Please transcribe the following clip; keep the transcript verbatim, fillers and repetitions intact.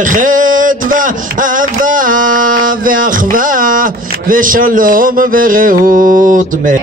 וחדווה, אהבה ואחווה ושלום ורעות.